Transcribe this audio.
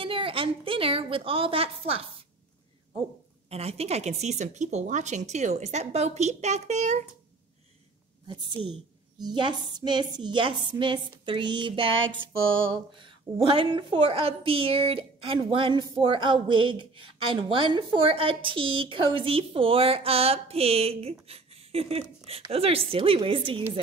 Thinner and thinner with all that fluff. Oh, and I think I can see some people watching too. Is that Bo Peep back there? Let's see. Yes, miss, yes, miss, 3 bags full. One for a beard and one for a wig and one for a tea cozy for a pig. Those are silly ways to use it.